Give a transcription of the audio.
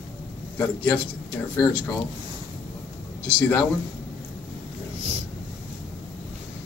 Got a gift interference call. Did you see that one?